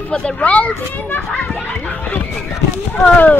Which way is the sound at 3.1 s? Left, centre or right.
Left.